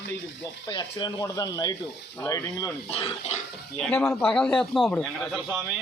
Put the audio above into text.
ఇది గొప్ప ఎక్సలెంట్ ఉంటుందండి నైట్ లైటింగ్ లోని. అంటే మనం పగలు చేస్తున్నాం ఇప్పుడు. వెంకటేశ్వర స్వామి.